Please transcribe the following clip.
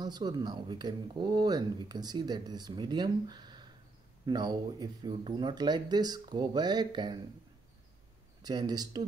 Also. Now we can go and we can see that this medium. Now if you do not like this, go back and change this to